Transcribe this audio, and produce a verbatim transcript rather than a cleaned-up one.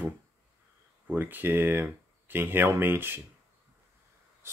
Porque quem realmente